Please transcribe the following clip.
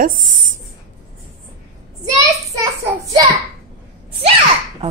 S. Z S S S S.